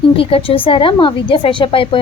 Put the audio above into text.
ఇంక ఇక్కడ చూసారా, మా విద్య ఫ్రెష్ అప్ అయిపోయి.